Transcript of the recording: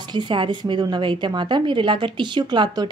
Costly saris మీద ఉన్నవి అయితే మాత్రం మీరు ఇలాగ టిష్యూ క్లాత్ తోటి.